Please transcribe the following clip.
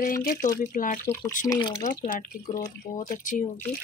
रहेंगे तो भी प्लांट को कुछ नहीं होगा, प्लांट की ग्रोथ बहुत अच्छी होगी।